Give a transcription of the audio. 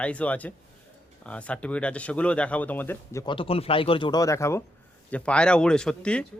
প্রাইসও আছে, সার্টিফিকেট আছে, সেগুলোও দেখাবো তোমাদের, যে কতক্ষণ ফ্লাই করেছে ওটাও দেখাবো, যে পায়রা উড়ে সত্যি।